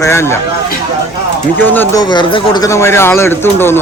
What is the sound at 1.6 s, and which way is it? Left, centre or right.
Speech, centre.